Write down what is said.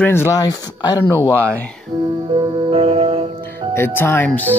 Strange life, I don't know why. At times,